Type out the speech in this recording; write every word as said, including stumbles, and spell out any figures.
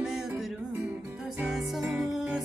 मैं उतरूं तो सांसों।